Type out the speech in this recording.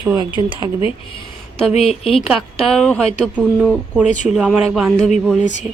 কেউ একজন থাকবে। তবে এই কাকটাও হয়তো পূর্ণ করেছিল, আমার এক বান্ধবী বলেছে।